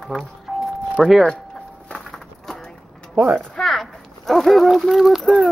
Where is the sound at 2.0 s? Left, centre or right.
Centre.